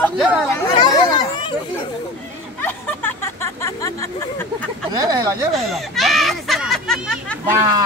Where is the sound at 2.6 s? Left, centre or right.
Centre.